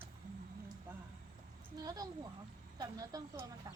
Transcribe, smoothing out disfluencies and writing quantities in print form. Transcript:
เนื้อปลา เนื้อตรงหัวกับเนื้อตรงตัวมันต่าง